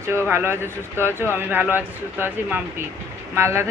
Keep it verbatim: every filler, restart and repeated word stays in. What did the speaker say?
ভালো আছো, সুস্থ আছো? আমি ভালো আছি, সুস্থ আছি। মাম্পি মালদা।